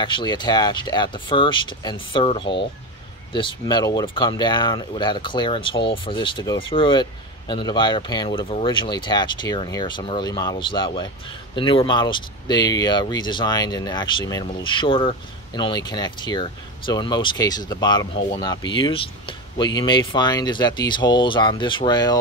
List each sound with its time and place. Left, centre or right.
0.0 s speech: centre